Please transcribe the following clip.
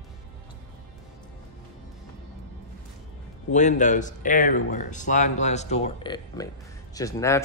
Windows everywhere, sliding glass door. I mean, just natural.